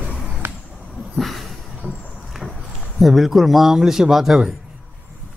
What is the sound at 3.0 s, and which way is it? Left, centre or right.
Speech, centre.